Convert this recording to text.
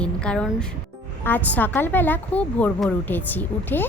কারণ আজ সকালবেলা খুব ভোর ভোর উঠেছি, উঠে।